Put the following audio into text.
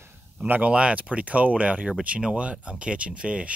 I'm not gonna lie, it's pretty cold out here, but you know what? I'm catching fish.